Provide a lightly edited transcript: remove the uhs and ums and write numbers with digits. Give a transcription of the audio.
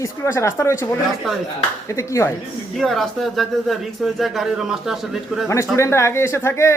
School বাসে রাস্তা রয়েছে বললেন, রাস্তা রয়েছে। এতে কি হয়? কি হয়, রাস্তায় যাইতে যেতে রিস্ক হয়ে যায়, গাড়ির মাস্টার আসে লেট করে। মানে স্টুডেন্টরা আগে এসে থাকে।